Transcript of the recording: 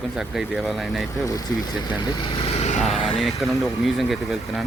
చక్కగా ఈ దేవాలయాన్ని అయితే వచ్చి వీక్షించండి. నేను ఇక్కడ నుండి ఒక మ్యూజియంకి అయితే వెళ్తున్నాను.